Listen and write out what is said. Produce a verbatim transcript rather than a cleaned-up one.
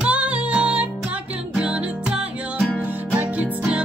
My life like I'm gonna die young, like it's never.